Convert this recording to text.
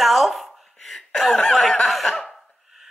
Self. Oh, like.